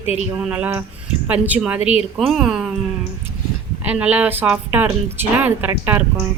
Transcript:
தெரியும், நல்லா பஞ்சு மாதிரி இருக்கும். நல்லா சாஃப்டாக இருந்துச்சுன்னா அது கரெக்டாக இருக்கும்.